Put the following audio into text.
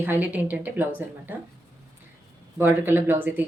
Highlight ఏంటంటే blouse అనమాట. Border colour blouse అయితే.